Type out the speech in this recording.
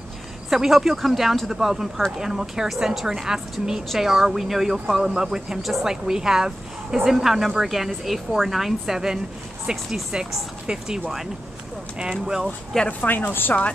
So we hope you'll come down to the Baldwin Park Animal Care Center and ask to meet JR. We know you'll fall in love with him just like we have. His impound number again is A497-6651. And we'll get a final shot.